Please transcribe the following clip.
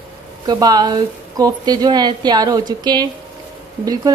कबाब कोफ्ते जो हैं तैयार हो चुके हैं बिल्कुल।